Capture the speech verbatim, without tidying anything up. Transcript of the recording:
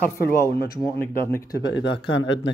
حرف الواو المجموع نقدر نكتبه إذا كان عندنا.